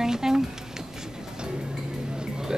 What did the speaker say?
Anything?